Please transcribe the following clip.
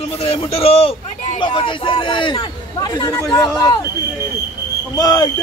ఏముంటారు? వచ్చేసారు. అమ్మా.